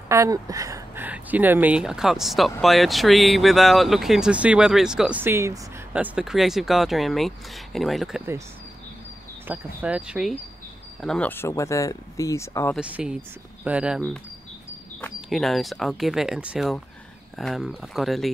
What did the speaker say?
And you know me, I can't stop by a tree without looking to see whether it's got seeds. That's the creative gardener in me. Anyway, look at this. It's like a fir tree, and I'm not sure whether these are the seeds, but who knows? I'll give it until I've got a leaf.